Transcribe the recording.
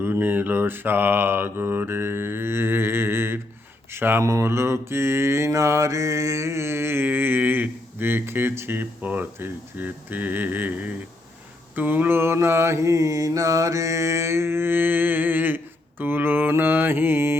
সুনীল সাগরের শ্যামল কিনারে দেখেছি পথে যেতে তুলনাহীনারে, তুলনাহীন।